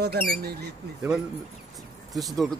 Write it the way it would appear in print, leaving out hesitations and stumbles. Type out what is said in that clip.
Den er ny liten. Ja, men tusen